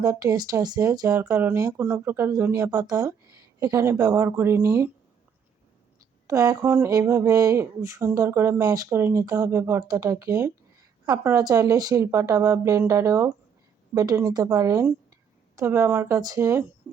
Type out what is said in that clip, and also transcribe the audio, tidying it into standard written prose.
Test আছে, যার কারণে কোনো প্রকার ধনিয়া পাতা এখানে ব্যবহার করিনি। তো এখন এভাবে সুন্দর করে ম্যাশ করে নিতে হবে ভর্তাটাকে। আপনারা চাইলে শিলপাটা বা ব্লেন্ডারেও বেটে নিতে পারেন, তবে আমার কাছে।